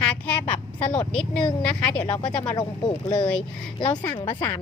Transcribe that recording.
แค่แบบสลดนิดนึงนะคะ เดี๋ยวเราก็จะมาลงปลูกเลย เราสั่งมา3